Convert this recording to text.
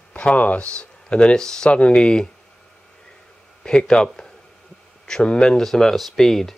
pass, and then it suddenly picked up tremendous amount of speed.